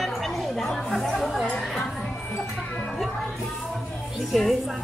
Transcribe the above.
你给。